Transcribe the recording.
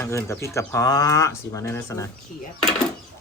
อย่างอื่นกับพริกกระเพาะสิมาในลักษณะ เขียด